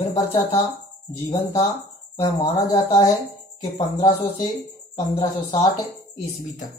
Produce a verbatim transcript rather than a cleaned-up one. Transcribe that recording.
परिचय था, जीवन था, वह माना जाता है कि पंद्रह सौ से पंद्रह सौ साठ ईस्वी तक।